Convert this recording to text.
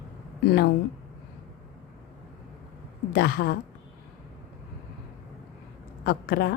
9, 10, 11.